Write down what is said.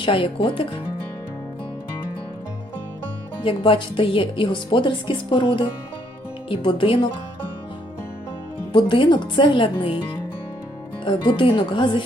Чає котик. Як бачите, є і господарські споруди, і будинок. Будинок цегляний, будинок.